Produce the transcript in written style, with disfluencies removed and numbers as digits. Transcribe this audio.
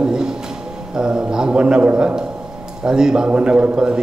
भागभन्डाबाट, राजनीतिक भागभन्डाबाट पदाधिकारी।